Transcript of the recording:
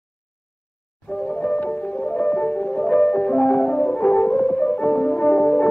(no speech)